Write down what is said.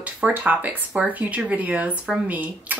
For topics for future videos from me.